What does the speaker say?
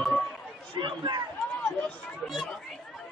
Should be just to the left.